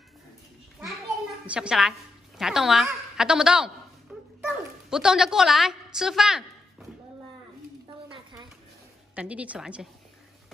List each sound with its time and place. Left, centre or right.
0.7 s a child's voice: centre
8.1 s a sound: centre
9.1 s a woman's voice: centre